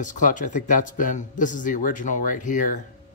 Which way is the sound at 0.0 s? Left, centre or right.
Left.